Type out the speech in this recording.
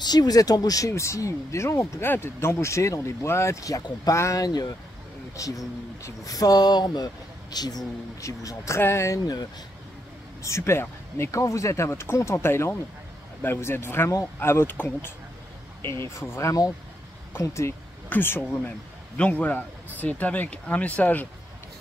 Si vous êtes embauché aussi, des gens peut-être d'embaucher dans des boîtes qui accompagnent, qui vous forment, qui vous entraînent, super. Mais quand vous êtes à votre compte en Thaïlande, bah, vous êtes vraiment à votre compte et il faut vraiment compter que sur vous-même. Donc voilà, c'est avec un message.